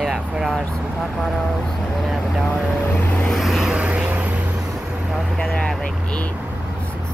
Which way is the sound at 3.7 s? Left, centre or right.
Centre.